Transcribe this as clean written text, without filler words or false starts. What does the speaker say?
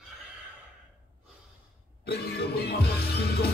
Baby, the way my luck's been going.